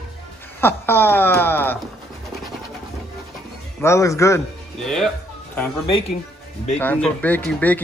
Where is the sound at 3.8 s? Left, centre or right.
Centre.